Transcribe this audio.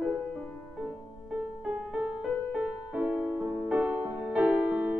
(no speech)